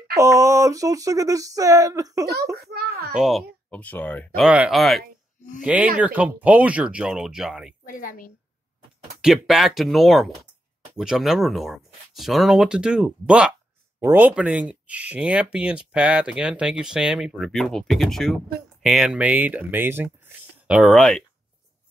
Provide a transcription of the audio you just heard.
Oh, I'm so sick of this set. Don't cry. Oh, I'm sorry. All right, all right. Gain your composure, Johto Johnny. What does that mean? Get back to normal, which I'm never normal. So I don't know what to do. But we're opening Champion's Path. Again, thank you, Sammy, for the beautiful Pikachu. Handmade, amazing. All right.